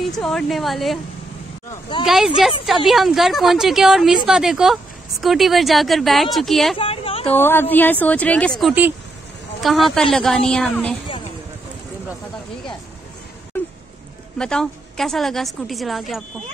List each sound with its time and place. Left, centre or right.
0.0 s a woman's voice: centre
1.7 s a sound: left
2.0 s a woman's voice: centre
6.8 s a sound: left
7.3 s a woman's voice: centre
14.4 s a woman's voice: centre